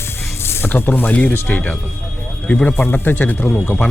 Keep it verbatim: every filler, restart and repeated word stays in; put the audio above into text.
അത്രത്തോളം വലിയൊരു സ്റ്റേറ്റാണ്. ഇവിടെ പണ്ടത്തെ ചരിത്രം നോക്കുക.